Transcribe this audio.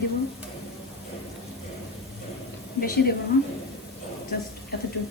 দেব, বেশি দেবো না, জাস্ট এতটুকু।